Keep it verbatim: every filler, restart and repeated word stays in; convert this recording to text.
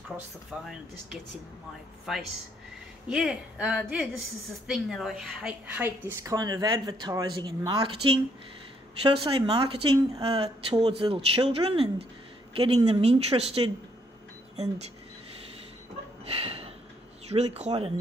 Across the phone, it just gets in my face. Yeah, uh, yeah, this is the thing that I hate, hate this kind of advertising and marketing. Should I say marketing uh, towards little children and getting them interested, and it's really quite